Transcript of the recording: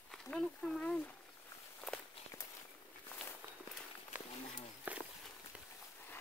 No, no está mal. Vamos a ver.